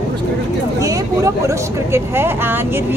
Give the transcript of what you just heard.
ये पूरा पुरुष क्रिकेट है एंड ये।